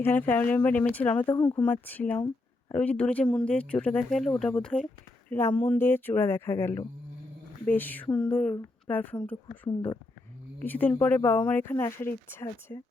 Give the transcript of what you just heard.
এখানে family member নেমেছিল, আমরা তখন ঘুমাচ্ছিলাম। আর ওই যে দূরে যে মন্দিরের চূড়া দেখা গেল, ওটা বোধহয় রাম মন্দিরের চূড়া দেখা গেল। বেশ সুন্দর প্ল্যাটফর্মটা, খুব সুন্দর। কিছুদিন পরে বাবা মার এখানে আসার ইচ্ছা আছে।